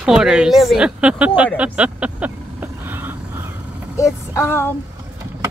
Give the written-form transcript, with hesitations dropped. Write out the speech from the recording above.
Quarters. Living quarters. It's